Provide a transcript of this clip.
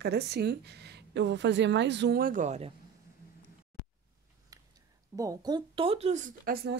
Assim, eu vou fazer mais um agora. Bom, com todas as nossas